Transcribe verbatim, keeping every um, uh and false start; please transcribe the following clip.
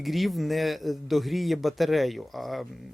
Не догріє батарею. А